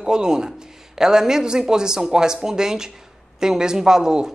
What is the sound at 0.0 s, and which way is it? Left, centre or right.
Speech, centre.